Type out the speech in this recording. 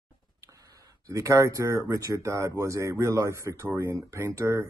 So the character Richard Dadd was a real-life Victorian painter.